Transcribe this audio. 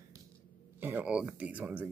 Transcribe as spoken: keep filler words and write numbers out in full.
And we'll look at these ones again.